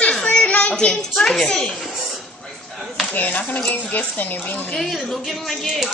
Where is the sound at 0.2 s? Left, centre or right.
Left.